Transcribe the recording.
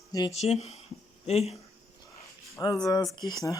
Dzieci i a zaraz kichnę.